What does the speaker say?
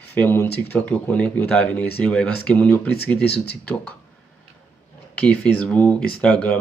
Fè moun TikTok yo konnen pou yo ta vin resevwa l, paske moun yo plis rete sou TikTok ke Facebook, Instagram.